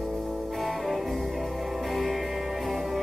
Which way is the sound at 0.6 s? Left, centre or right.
Centre.